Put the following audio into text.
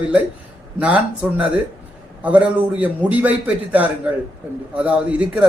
இல்லை. நான் சொன்னது அவர்களுடைய முடிவை பெற்று தாருங்கள் என்று. அதாவது இருக்கிற